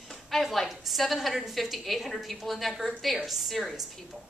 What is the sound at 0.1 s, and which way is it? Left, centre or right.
A woman's voice, centre.